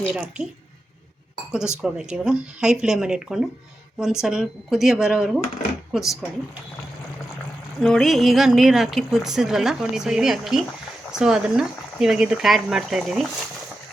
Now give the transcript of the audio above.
ನೀರು ಹಾಕಿ ಕುದಿಸ್ಕೋಬೇಕು. ಇವಾಗ ಹೈ ಫ್ಲೇಮಲ್ಲಿ ಇಟ್ಕೊಂಡು ಒಂದು ಸ್ವಲ್ಪ ಕುದಿಯ ಬರೋವರೆಗೂ ಕುದಿಸ್ಕೊಳ್ಳಿ. ನೋಡಿ, ಈಗ ನೀರು ಹಾಕಿ ಕುದಿಸಿದ್ವಲ್ಲ, ಕೊಂಡಿದ್ದೀವಿ ಅಕ್ಕಿ. ಸೊ ಅದನ್ನು ಇವಾಗ ಇದಕ್ಕೆ ಆ್ಯಡ್ ಮಾಡ್ತಾಯಿದ್ದೀವಿ.